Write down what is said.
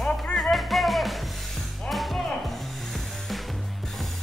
All three right in front of us. All four.